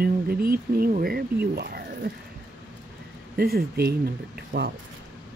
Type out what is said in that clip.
Good evening, wherever you are. This is day number 12.